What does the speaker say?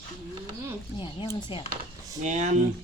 เนี่ยมันแซ่บ แม่น